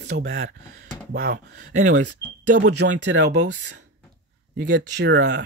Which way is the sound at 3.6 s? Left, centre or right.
Right.